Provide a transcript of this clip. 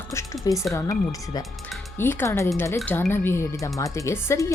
ಸಾಕಷ್ಟು ಬೇಸರವನ್ನು ಮೂಡಿಸಿದೆ. ಈ ಕಾರಣದಿಂದಲೇ ಜಾಹ್ನವಿ ಹೇಳಿದ ಮಾತಿಗೆ ಸರಿಯಾದ.